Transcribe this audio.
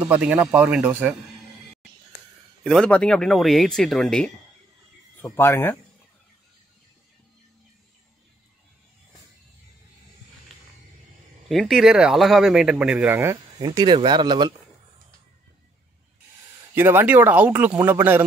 பார்த்தீங்கன்னா power windows. இது வந்து பார்த்தீங்க அப்படின்னா ஒரு 8 சீட் வண்டி. ஸோ பாருங்கள், இன்டீரியர் அழகாகவே மெயின்டைன் பண்ணியிருக்கிறாங்க. இன்டீரியர் வேறு லெவல். இந்த வண்டியோட அவுட்லுக் முன்ன பின்ன.